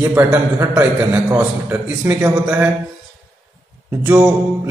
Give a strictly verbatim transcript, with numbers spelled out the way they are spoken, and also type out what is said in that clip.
ये पैटर्न जो है ट्राई करना है, क्रॉस लेटर। इसमें क्या होता है, जो।